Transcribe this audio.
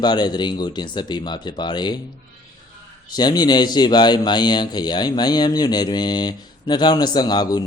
ပတဲ့သတင်းကိုတင်ဆက်ပေးမှာဖြစ်ပါတယ်။ရှမ်းပြည်နယ်ရှေ့ပိုင်းမိုင်းယန်းခရိုင်မိုင်းယန်းမြို့နယ်တွင်2025ခု